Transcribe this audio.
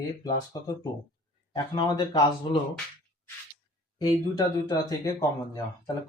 Plus কত? Two. এখন আমাদের কাজ হলো এই দুটা দুটা থেকে কমন নেওয়া। তাহলে।